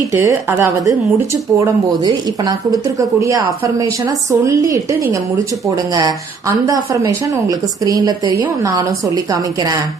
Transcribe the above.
அதாவது முடிச்சு போடும்போது இப்ப நான் கொடுத்திருக்கக்கூடிய அஃபர்மேஷனை சொல்லிட்டு நீங்க முடிச்சு போடுங்க. அந்த அஃபர்மேஷன் உங்களுக்கு ஸ்கிரீன்ல தெரியும், நானும் சொல்லி காமிக்கிறேன்.